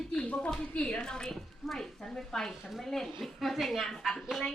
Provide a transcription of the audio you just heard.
จี่พวกจี่แล้วน้องเอกไม่ฉันไม่ไปฉันไม่เล่นไม่ใช่งานฉันอะไร